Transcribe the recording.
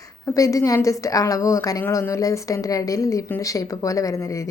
അപ്പോൾ ഇത് ഞാൻ ജസ്റ്റ് അളവോ കാര്യങ്ങളോ ഒന്നുമില്ല, ജസ്റ്റ് എന്റെ ഐഡിയയിൽ ലീഫിന്റെ ഷേപ്പ് പോലെ വരുന്ന രീതിയിൽ.